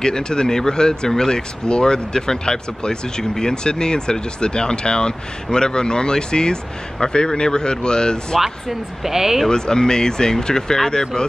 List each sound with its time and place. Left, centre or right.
0.0 s speech: centre
8.4 s speech: centre
9.5 s speech: centre